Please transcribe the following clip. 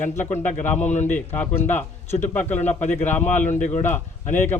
గంట్లకుంట గ్రామం నుండి కాకుండా చుట్టుపక్కల ఉన్న 10 గ్రామాల నుండి కూడా అనేక